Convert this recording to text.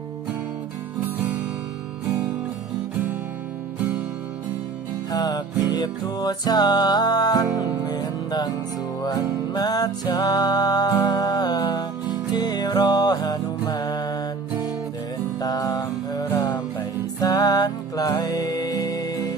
หากเปรียบตัวฉันเหมือนดังสวนมัจฉา ที่รอหนุมานเดินตามพระรามไปแสนไกล